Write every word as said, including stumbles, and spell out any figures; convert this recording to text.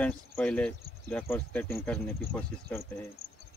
Friends, पहले backwards cutting करने की कोशिश करते हैं।